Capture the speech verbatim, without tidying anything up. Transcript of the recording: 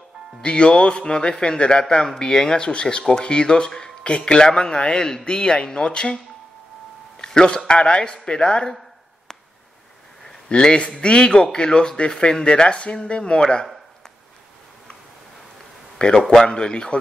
¿Dios no defenderá también a sus escogidos que claman a Él día y noche? ¿Los hará esperar? Les digo que los defenderá sin demora. Pero cuando el Hijo